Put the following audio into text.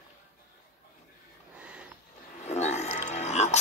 Looks.